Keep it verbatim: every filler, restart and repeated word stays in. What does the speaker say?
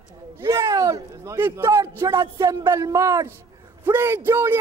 Jail, the torture at Belmarsh. Free Julian.